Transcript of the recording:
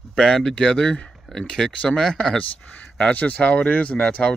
Band together and kick some ass. That's just how it is, and that's how